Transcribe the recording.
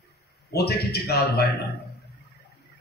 ওতে কিছু কাজ হয় না।